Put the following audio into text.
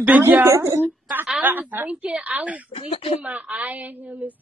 Big y'all. I was winking my eye at him and